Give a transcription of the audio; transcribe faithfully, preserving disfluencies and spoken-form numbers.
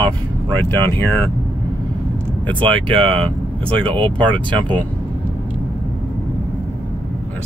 Off right down here. It's like uh, it's like the old part of Temple. There's